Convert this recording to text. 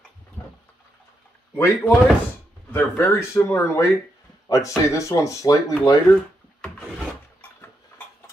Weight-wise, they're very similar in weight. I'd say this one's slightly lighter.